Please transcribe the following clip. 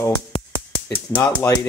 It's not lighting.